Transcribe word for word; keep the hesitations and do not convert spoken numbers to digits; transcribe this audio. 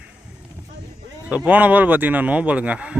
So போன பால் பார்த்தீங்கன்னா no பாலுங்க.